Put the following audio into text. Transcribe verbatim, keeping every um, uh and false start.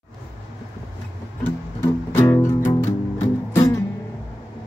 (no speech)